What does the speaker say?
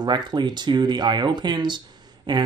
Directly to the I/O pins, and